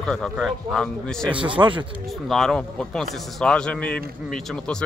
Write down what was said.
Tako je, tako je. A, mislim, E, se slažete? Naravno, potpuno se slažem i mi ćemo to sve.